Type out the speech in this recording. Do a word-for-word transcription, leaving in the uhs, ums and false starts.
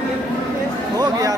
हो गया।